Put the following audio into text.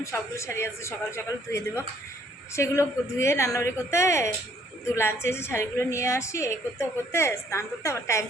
সবগুলো শাড়ি আছে সকাল সকাল ধুয়ে দেবো। সেগুলো ধুয়ে রান্নাবাড়ি করতে দু লাঞ্চে এসে শাড়িগুলো নিয়ে আসি, এ করতে ও করতে স্নান করতে আমার টাইম।